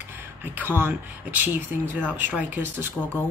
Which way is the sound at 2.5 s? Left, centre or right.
Right.